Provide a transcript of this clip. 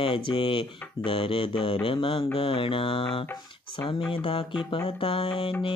जे दर दर मंगना। समें दा की पता ऐ।